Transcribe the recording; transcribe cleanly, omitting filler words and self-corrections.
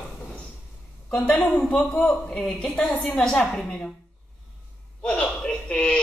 Contanos un poco qué estás haciendo allá primero. Bueno,